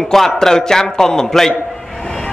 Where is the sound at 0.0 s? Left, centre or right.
Centre.